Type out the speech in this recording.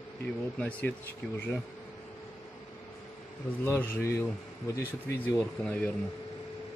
И вот на сеточке уже разложил. Вот здесь вот ведерко, наверное.